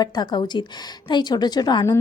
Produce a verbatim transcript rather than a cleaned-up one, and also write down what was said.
থাকা উচিত। তাই ছোটো ছোটো আনন্দ।